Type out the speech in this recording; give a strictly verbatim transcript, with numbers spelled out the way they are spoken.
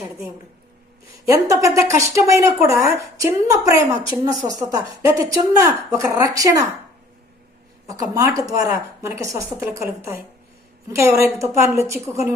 దేవుడు. ఎంత పెద్ద కష్టమైనా కూడా చిన్న ప్రేమ, చిన్న స్వస్థత, లేకపోతే చిన్న ఒక రక్షణ, ఒక మాట ద్వారా మనకి స్వస్థతలు కలుగుతాయి. ఇంకా ఎవరైనా తుఫాన్లు చిక్కుకొని.